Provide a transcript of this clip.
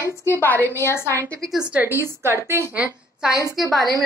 के बारे में या साइंटिफिक स्टडीज करते हैं, साइंस के बारे में।